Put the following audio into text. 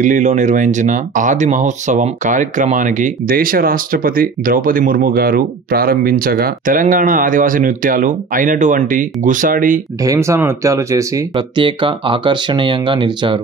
ఢిల్లీలో నిర్వహించిన ఆది మహోత్సవం కార్యక్రమానికి దేశ రాష్ట్రపతి ద్రౌపది ముర్ము గారు ప్రారంభించగా తెలంగాణ ఆదివాసీ నృత్యాలు అయినటువంటి గుసాడి, ఢేంసా నృత్యాలు చేసి ప్రత్యేక ఆకర్షణీయంగా నిలిచారు.